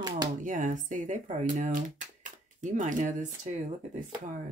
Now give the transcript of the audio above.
Yeah, see, they probably know. You might know this too. Look at these cards.